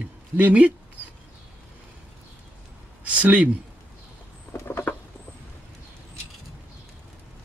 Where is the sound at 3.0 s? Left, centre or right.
Right.